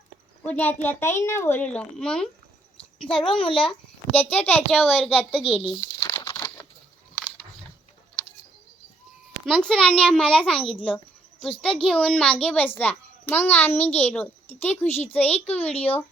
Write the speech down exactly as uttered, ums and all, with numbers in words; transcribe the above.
पुण्यातल्या ताईंना बोलवलं. मग सर्व मुलं ज्याच्या त्याच्या वर्गात गेली. मग सरांनी आम्हाला सांगितलं, पुस्तक घेऊन मागे बसा. मग आम्ही गेलो. तिथे खुशीचं एक व्हिडिओ.